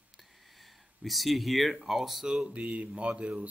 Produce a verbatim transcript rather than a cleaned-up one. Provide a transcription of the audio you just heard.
We see here also the models.